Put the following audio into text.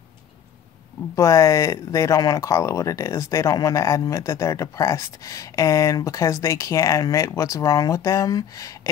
But they don't want to call it what it is. They don't want to admit that they're depressed. And because they can't admit what's wrong with them,